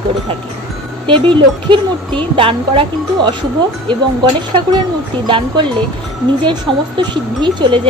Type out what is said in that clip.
করে থাকে। দেবী লক্ষ্মীর মূর্তি দান করা কিন্তু অশুভ এবং গণেশ ঠাকুরের মূর্তি দান করলে নিজের সমস্ত সিদ্ধি চলে যায়।